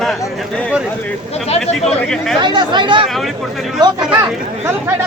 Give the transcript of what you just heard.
ಸ್ವಲ್ಪ ಸೈಡ್.